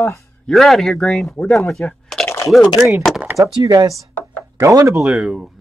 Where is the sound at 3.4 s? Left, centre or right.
Right.